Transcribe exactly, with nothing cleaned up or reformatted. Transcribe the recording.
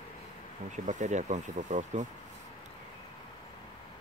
Tam się bateria kończy po prostu.